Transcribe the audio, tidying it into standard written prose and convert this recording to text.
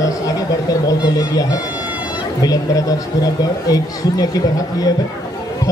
आगे बढ़कर बॉल को ले लिया है। मिलन ब्रदर्स पूरबगढ़ 1-0 की बढ़त लिए हुए।